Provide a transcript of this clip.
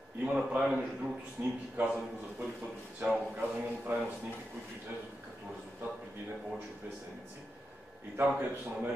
Има направени, между другото, снимки, казвам го за първи път официално казвам, има направени снимки, които излезоха като резултат преди не повече от 2 седмици. И там, където са намерили